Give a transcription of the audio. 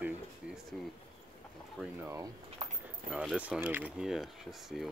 These two are free now. Now this one over here, just see.